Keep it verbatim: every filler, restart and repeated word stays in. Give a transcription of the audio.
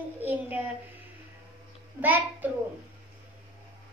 In the bathroom.